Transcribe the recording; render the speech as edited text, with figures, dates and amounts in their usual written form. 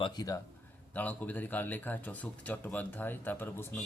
পাখিরা দাঁড়াও কবিতাটি কার লেখা? শক্তি চট্টোপাধ্যায়। তারপরে প্রশ্ন।